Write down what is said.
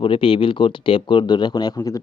পরে পে বিল করতে ট্যাপ করে ধরে রাখুন। এখন কিন্তু।